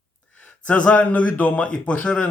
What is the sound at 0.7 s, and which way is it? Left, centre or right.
Speech, left.